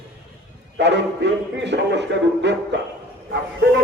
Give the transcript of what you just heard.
কারণ বিএনপি সংস্কার উদ্যোক্তা আর 16।